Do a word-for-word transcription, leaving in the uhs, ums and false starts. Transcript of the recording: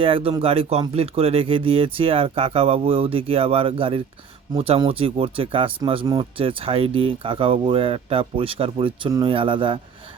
একদম গাড়ি কমপ্লিট করে রেখে দিয়েছি। আর কাকাবাবু ওদিকে আবার গাড়ির মোচামুচি করছে, কাজ মাস মুছছে ছাইডি। কাকাবাবুর একটা পরিষ্কার পরিচ্ছন্নই আলাদা।